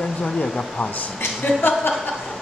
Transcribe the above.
按怎你会共拍死？